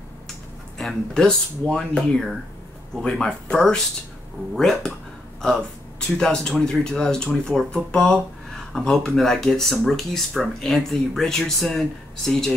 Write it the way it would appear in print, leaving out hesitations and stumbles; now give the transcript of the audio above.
And this one here will be my first rip of 2023-2024 football. I'm hoping that I get some rookies from Anthony Richardson, CJ.